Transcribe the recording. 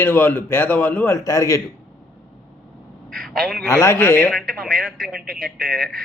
వాళ్ళు, పేదవాళ్ళు వాళ్ళ టార్గెట్. అవును గురుగారు. అలాగే ఆమె ఏమనంటే మా మేనత్త ఏమంటుందంటే.